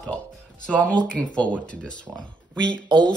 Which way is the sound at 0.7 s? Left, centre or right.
Centre.